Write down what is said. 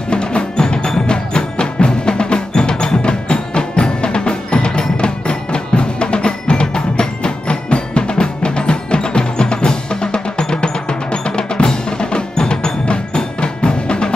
(no speech)